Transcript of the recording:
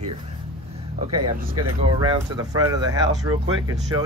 Here. Okay, I'm just gonna go around to the front of the house real quick and show